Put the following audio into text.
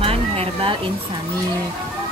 Herbal Insani.